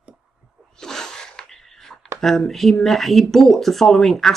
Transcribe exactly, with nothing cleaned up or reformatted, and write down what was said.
Um, he met, he bought the following